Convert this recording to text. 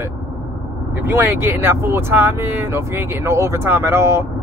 If you ain't getting that full time in, or if you ain't getting no overtime at all,